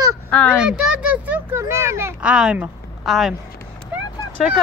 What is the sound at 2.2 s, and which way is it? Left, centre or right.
Speech, centre.